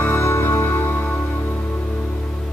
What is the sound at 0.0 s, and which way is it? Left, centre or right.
Music, left.